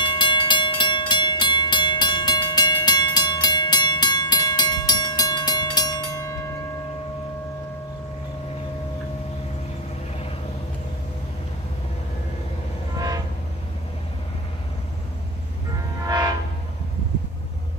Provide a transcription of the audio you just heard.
(no speech)